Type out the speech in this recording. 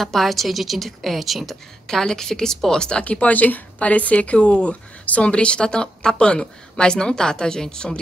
A parte aí de tinta, calha que fica exposta. Aqui pode parecer que o sombrite tá tapando, mas não tá, tá, gente? O